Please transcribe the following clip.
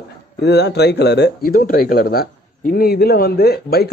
இதுதான் try colour, இதுவும் try colour தான். இன்னும் இதில் வந்து பை.